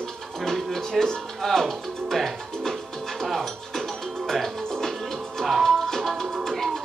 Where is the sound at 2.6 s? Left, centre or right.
Centre.